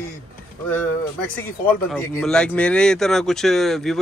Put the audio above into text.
Maxi की fall बनती है। लाइक मेरे इतना कुछ।